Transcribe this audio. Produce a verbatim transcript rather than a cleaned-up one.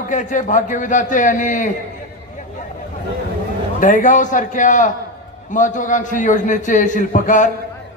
तालुक्याचे भाग्यविधाते आणि दहेगाव सारख्या महत्वाकांक्षी योजनेचे शिल्पकार.